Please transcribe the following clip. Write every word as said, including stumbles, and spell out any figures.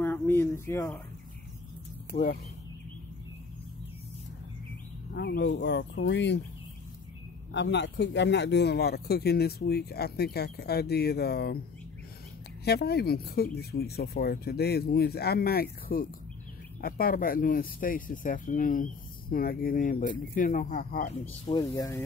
Around me in this yard. Well, I don't know, uh, Kareem, I'm not cook. I'm not doing a lot of cooking this week. I think I, I did. Um, have I even cooked this week so far? Today is Wednesday. I might cook. I thought about doing steaks this afternoon when I get in, but depending on how hot and sweaty I am.